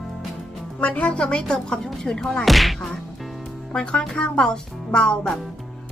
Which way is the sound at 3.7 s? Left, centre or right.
Centre.